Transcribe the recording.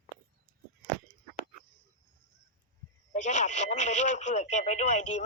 เดี๋ยวฉันอาบน้ำไปด้วยเผื่อแกไปด้วยดีไหม